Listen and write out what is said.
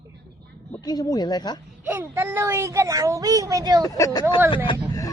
เมื่อกี้ชมพู่เห็นอะไรคะ เห็นตะลุยกำลังวิ่งไปดูถึงนู่นเลย